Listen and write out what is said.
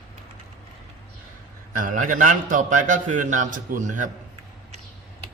หลังจากนั้นต่อไปก็คือนามสกุลนะครับ